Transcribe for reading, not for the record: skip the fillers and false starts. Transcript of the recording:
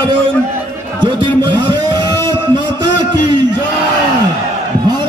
এবং জ্যোতির্ময়। ভারত মাতা কি জয়।